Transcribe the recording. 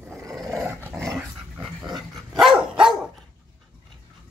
(no speech)